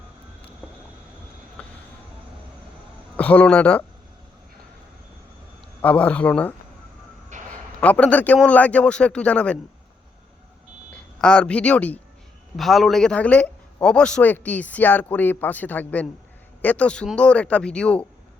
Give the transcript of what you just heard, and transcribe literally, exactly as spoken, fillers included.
হলো না এটা, আবার হলো না। আপনাদের কেমন লাগছে অবশ্যই একটু জানাবেন। আর ভিডিওটি ভালো লেগে থাকলে অবশ্যই একটি শেয়ার করে পাশে থাকবেন। এত সুন্দর একটা ভিডিও।